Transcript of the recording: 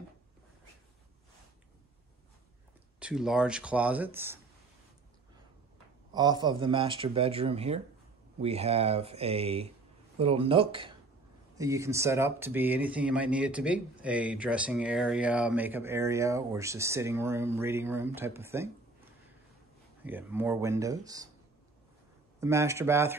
Two large closets. Off of the master bedroom here, we have a little nook that you can set up to be anything you might need it to be. A dressing area, makeup area, or just a sitting room, reading room type of thing. You get more windows. The master bathroom.